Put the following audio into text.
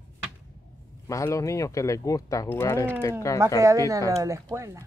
Más a los niños que les gusta jugar Más que ya vienen de la escuela.